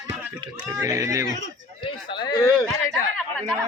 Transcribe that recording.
এটা থেকে লেবু।